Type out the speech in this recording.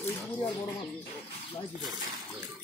এই পুকুরে আর বড় মাছ নাই কি করে?